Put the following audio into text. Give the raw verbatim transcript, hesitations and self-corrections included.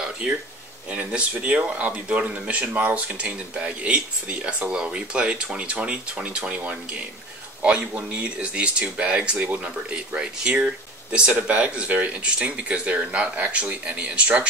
Out here, and in this video I'll be building the mission models contained in bag eight for the F L L Replay twenty twenty twenty twenty-one game. All you will need is these two bags labeled number eight right here. This set of bags is very interesting because there are not actually any instructions.